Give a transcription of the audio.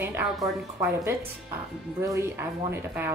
Our garden quite a bit. Really, I wanted about